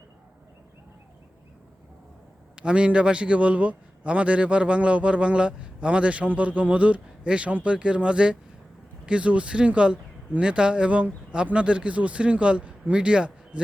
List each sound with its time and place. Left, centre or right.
2.6 s a man's voice: right